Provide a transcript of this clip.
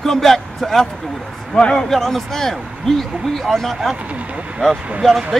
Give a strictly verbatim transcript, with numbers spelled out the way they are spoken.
Come back to Africa with us. Right. You gotta understand, we we are not African, bro. That's right. You gotta, they